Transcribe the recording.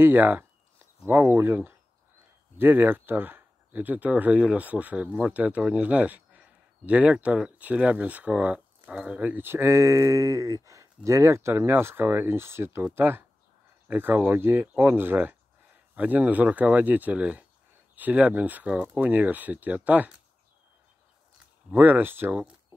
И я, Ваулин, директор, и ты тоже, Юля, слушай, может, ты этого не знаешь, директор Челябинского, директор Миасского института экологии, он же один из руководителей Челябинского университета, вырастил.